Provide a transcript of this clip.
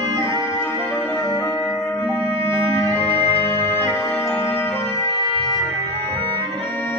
(no speech)